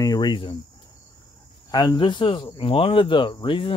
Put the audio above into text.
Any reason. And this is one of the reasons.